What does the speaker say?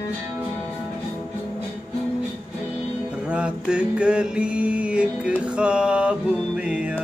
रात कली एक ख्वाब में।